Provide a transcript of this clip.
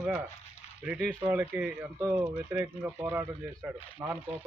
British వాళ్ళకి ఎంతో వ్యతిరేకంగా పోరాటం చేశాడు. నాన్.